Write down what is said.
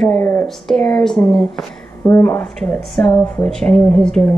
Dryer upstairs and a room off to itself, which anyone who's doing